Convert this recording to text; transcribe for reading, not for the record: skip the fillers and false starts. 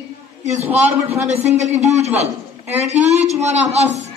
Is formed from a single individual, and each one of us.